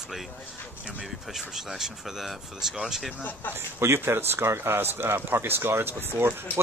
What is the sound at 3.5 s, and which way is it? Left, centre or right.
Speech, right.